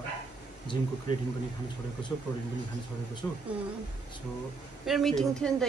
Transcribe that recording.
जिमको creatine पनि खान छोडेको छु, प्रोटिन पनि खान छोडेको छु। सो मेरो मिटिङ थियो नि त।